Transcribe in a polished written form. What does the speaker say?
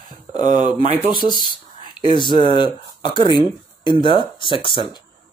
Mitosis is occurring in the sex cell.